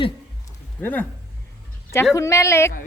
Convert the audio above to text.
เห็นไหม จากคุณแม่เล็ก